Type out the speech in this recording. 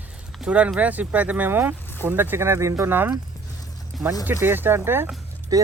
చూడండి ఫ్రెండ్స్, ఇప్పుడైతే మేము కుండ చికెన్ అయితే తింటున్నాం. మంచి టేస్ట్ అంటే.